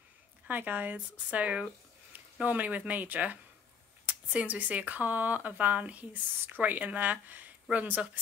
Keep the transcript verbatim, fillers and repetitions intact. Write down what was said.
Hi guys, so normally with Major, as soon as we see a car, a van, he's straight in there, runs up.